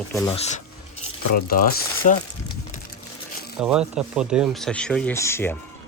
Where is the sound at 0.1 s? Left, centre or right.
Centre.